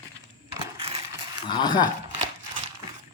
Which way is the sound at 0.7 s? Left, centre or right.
Centre.